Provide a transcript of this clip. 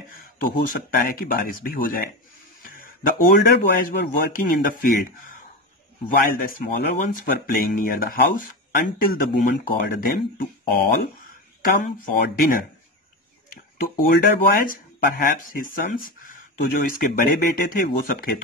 तो हो सकता है कि बारिश भी हो जाए। The older boys were working in the field while the smaller ones were playing near the house until the woman called them to all come for dinner. तो older boys, perhaps his sons, तो जो इसके बड़े बेटे थे वो सब खेतों।